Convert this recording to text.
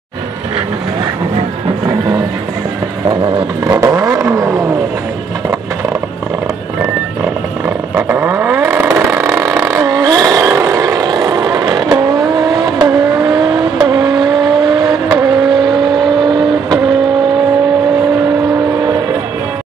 (no speech)